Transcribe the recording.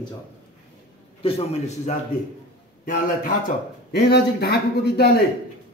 त्यसमा मैले सुझाव दिएँ। यहाँहरूलाई थाहा छ, यहीँ नजिक ढाकुको विद्यालय।